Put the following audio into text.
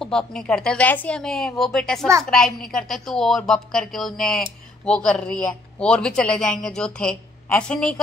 बप नहीं करते वैसे हमें वो बेटा सब्सक्राइब नहीं करते, तू और बप करके उन्हें वो कर रही है, और भी चले जाएंगे जो थे, ऐसे नहीं।